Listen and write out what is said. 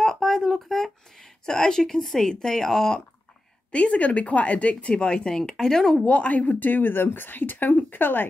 By the look of it. So as you can see, these are going to be quite addictive, I think. I don't know what I would do with them because I don't collect.